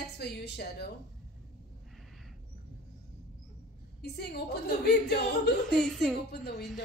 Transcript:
Next for you, Shadow. He's saying open the window. He's saying open the window.